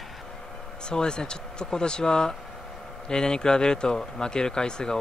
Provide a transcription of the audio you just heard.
そうですね、ちょっと今年は例年に比べると負ける回数が